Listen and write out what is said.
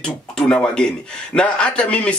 Tuna wageni na hata mimi.